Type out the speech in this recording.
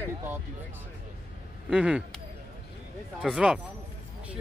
Չզվավ։